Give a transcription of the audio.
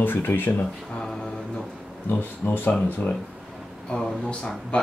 No filtration. No. No sun also, right? No sun, but.